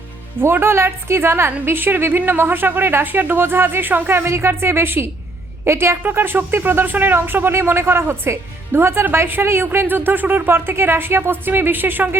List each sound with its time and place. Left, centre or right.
0.4 s a woman's voice: right
4.2 s a woman's voice: right